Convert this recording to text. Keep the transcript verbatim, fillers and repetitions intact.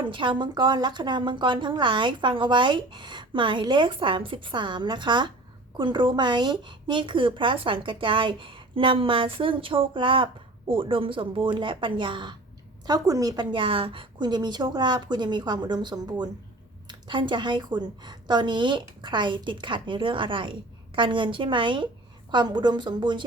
ชาวมังกรลัคนามังกรทั้งหลายฟังเอาไว้ หมายเลข สามสิบสาม นะคะ คุณรู้ไหม นี่คือพระสังกัจจายนำมาซึ่งโชคลาภอุดมสมบูรณ์และปัญญา ถ้าคุณมีปัญญา คุณจะมีโชคลาภคุณจะมีความอุดมสมบูรณ์ ท่านจะให้คุณ ตอนนี้ใครติดขัดในเรื่องอะไร การเงินใช่ไหม ความอุดมสมบูรณ์ใช่